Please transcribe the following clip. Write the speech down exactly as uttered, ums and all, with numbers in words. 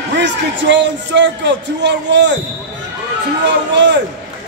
Wrist control and circle, two on one. Two on one.